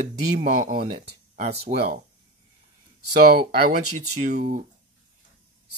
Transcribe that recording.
Demon on it as well. So I want you to.